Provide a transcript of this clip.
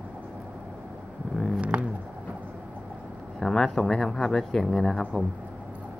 สามารถส่งได้ทั้งภาพและเสียงเลยนะครับผม